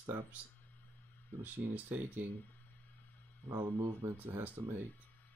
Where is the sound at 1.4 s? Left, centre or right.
Right.